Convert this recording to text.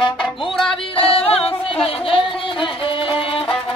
Murabireba nsigaye njyenyine.